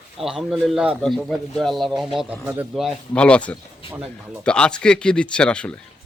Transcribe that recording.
আলহামদুলিল্লাহ, দর্শক ভাইদের দোয়া, আল্লাহ রহমত, আপনাদের দোয়ায় ভালো আছেন? অনেক ভালো। তো আজকে কি দিচ্ছেন আসলে?